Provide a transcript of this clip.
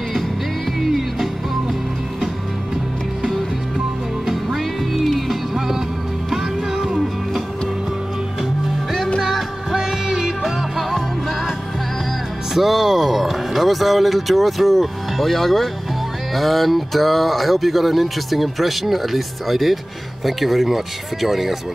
So, that was our little tour through Ollague, and I hope you got an interesting impression, at least I did. Thank you very much for joining us.